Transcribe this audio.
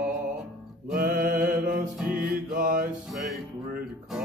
Let us heed thy sacred call.